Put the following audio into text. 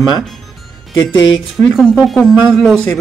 Que te explica un poco más los